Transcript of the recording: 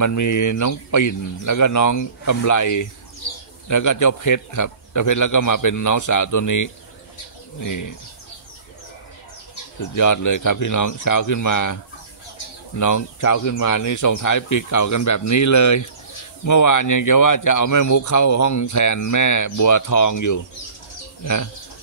มันมีน้องปิ่นแล้วก็น้องกำไล แล้วก็เจ้าเพชรครับเจ้าเพชรแล้วก็มาเป็นน้องสาวตัวนี้ นี่ สุดยอดเลยครับพี่น้องเช้าขึ้นมา น้องเช้าขึ้นมานี่ส่งท้ายปีเก่ากันแบบนี้เลย เมื่อวานยังจะว่าจะเอาแม่มุกเข้าห้องแทนแม่บัวทองอยู่นะ